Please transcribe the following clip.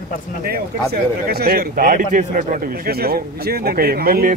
అంటే దాడి చేసినటువంటి విషయంలో ఒక ఎమ్మెల్యే.